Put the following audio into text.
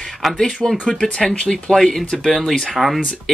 And this one could potentially play into Burnley's hands.